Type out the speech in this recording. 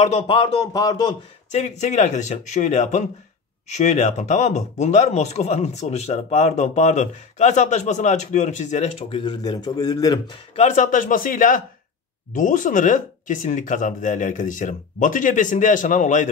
Pardon. Sevgili arkadaşlar, şöyle yapın. Şöyle yapın, tamam mı? Bunlar Moskova'nın sonuçları. Pardon. Kars Antlaşması'nı açıklıyorum sizlere. Çok özür dilerim, çok özür dilerim. Kars Antlaşması'yla Doğu sınırı kesinlik kazandı değerli arkadaşlarım. Batı cephesinde yaşanan olaydır.